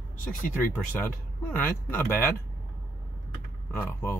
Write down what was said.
63%. All right, not bad. Oh, well,